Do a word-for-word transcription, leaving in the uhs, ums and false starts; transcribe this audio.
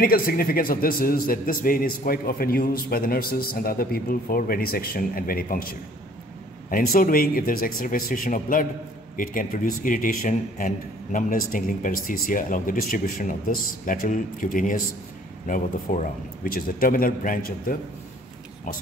Clinical significance of this is that this vein is quite often used by the nurses and the other people for venesection and venipuncture. And in so doing, if there is extravasation of blood, it can produce irritation and numbness, tingling, paresthesia along the distribution of this lateral cutaneous nerve of the forearm, which is the terminal branch of the muscle.